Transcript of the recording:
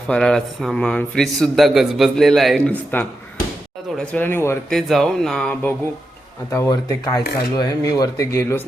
फराळाचं सामान, फ्रीज सुद्धा गजबजलेला आहे नुसता. आता थोड्याच वेळाने वरते जाऊ ना, बघू आता वरते काय चालू आहे. मी वरते गेलोच.